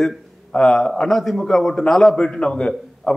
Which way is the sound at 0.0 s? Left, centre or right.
Centre.